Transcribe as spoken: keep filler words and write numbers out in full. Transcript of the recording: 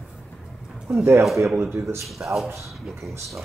One day I'll be able to do this without looking stuff.